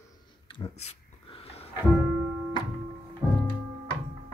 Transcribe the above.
That's.